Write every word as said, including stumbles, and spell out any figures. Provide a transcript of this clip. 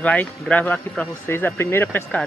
Vai gravar aqui pra vocês a primeira pescaria.